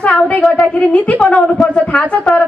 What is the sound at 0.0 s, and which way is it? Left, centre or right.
A woman's voice, left.